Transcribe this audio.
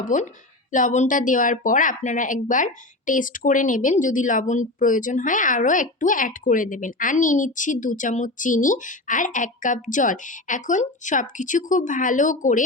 লবণটা দেওয়ার পর আপনারা একবার টেস্ট করে নেবেন, যদি লবণ প্রয়োজন হয় আরও একটু অ্যাড করে দেবেন। আর নিয়ে নিচ্ছি 2 চামচ চিনি আর 1 কাপ জল। এখন সব কিছু খুব ভালো করে।